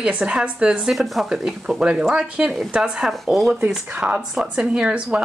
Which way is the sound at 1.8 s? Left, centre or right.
Right.